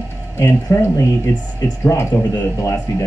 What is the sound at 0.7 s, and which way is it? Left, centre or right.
Speech, left.